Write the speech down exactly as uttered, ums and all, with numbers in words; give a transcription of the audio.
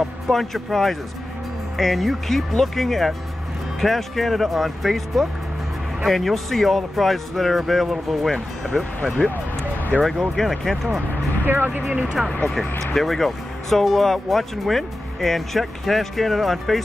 A bunch of prizes. And you keep looking at Cache Canada on Facebook, and you'll see all the prizes that are available to win. There I go again, I can't talk. Here, I'll give you a new tongue. Okay, there we go. So uh, watch and win, and check Cache Canada on Facebook.